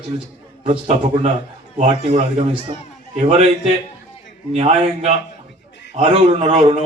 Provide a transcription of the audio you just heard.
చిన్న తప్పకుండా వాటిని కూడా అధిగమిస్తాం. ఎవరైతే న్యాయంగా అర్హులు ఉన్నారో రుణం.